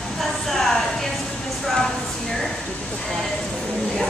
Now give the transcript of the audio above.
That's Dance with Miss Robbins here. And here we go.